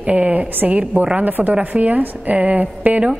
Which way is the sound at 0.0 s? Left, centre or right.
Right.